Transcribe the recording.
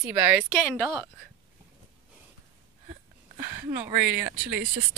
Bear, it's getting dark. Not really, actually, it's just